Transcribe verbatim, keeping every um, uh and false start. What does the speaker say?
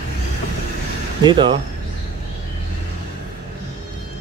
Dito.